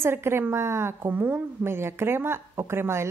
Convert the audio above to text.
Ser crema común, media crema o crema de